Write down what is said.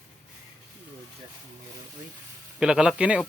Pila kalaki ni?